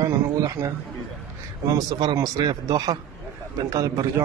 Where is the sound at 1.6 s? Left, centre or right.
Right.